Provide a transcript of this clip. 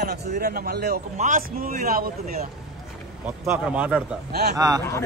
సుధీర్ అన్న మళ్ళీ ఒక మాస్ మూవీ రాబోతుంది కదా. మొత్తం అక్కడ మాట్లాడతా.